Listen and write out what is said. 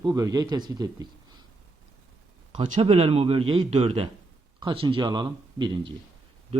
Bu bölgeyi tespit ettik. Kaça bölelim o bölgeyi? 4'e. Kaçıncıyı alalım? Birinciyi.